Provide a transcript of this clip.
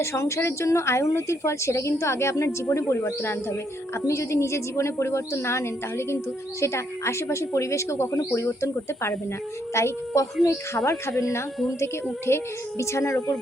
সংসারের জন্য আয় উন্নতির ফল, সেটা কিন্তু আগে আপনার জীবনে পরিবর্তন আনতে হবে। আপনি যদি নিজের জীবনে পরিবর্তন না আনেন, তাহলে কিন্তু সেটা আশেপাশের পরিবেশকেও কখনো পরিবর্তন করতে পারবে না। তাই কখনোই খাবার খাবেন না ঘুম থেকে উঠে বিছানার ওপর।